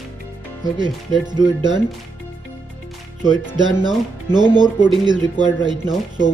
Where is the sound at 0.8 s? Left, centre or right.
Centre.